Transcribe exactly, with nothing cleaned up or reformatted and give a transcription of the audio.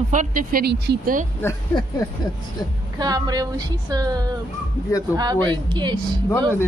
Foarte fericită că am reușit să Bietul avem cash. Doamne.